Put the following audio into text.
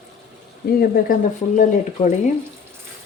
ಈಗ ಬೇಕಂದರೆ ಫುಲ್ಲಲ್ಲಿ ಇಟ್ಕೊಳ್ಳಿ.